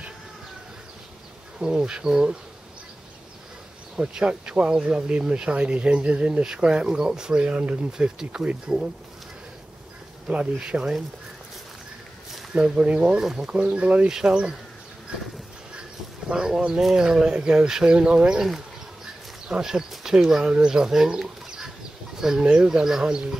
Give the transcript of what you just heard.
All sorts. I chucked 12 lovely Mercedes engines in the scrap and got 350 quid for them. Bloody shame. Nobody want them. I couldn't bloody sell them. That one there, I'll let it go soon, I reckon. That's a two owners, I think. From new, done 100.